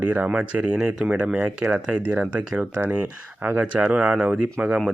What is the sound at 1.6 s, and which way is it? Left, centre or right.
Speech, right.